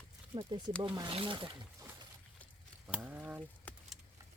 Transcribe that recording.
มาแต่สิบ่หมานเนาะจ้ะ มาน